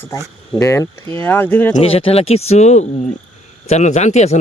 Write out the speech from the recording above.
দেন। নেশা ঠেলা কিছু জানতে আছে।